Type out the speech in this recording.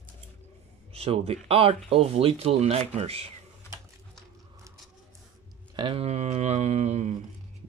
So, The Art of Little Nightmares.